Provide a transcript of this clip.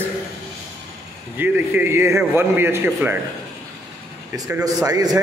ये देखिए, ये है 1 BHK flat. इसका जो साइज़ है।